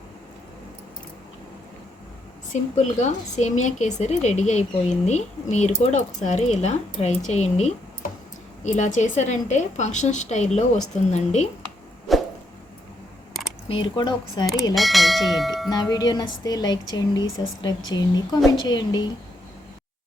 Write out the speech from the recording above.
సింపుల్గా సేమియా కేసరి రెడీ అయిపోయింది. మీరు కూడా ఒకసారి ఇలా ట్రై చేయండి. ఇలా చేశారంటే ఫంక్షన్ స్టైల్లో వస్తుందండి. మీరు కూడా ఒకసారి ఇలా ట్రై చేయండి. నా వీడియో నచ్చితే లైక్ చేయండి, సబ్స్క్రైబ్ చేయండి, కామెంట్ చేయండి.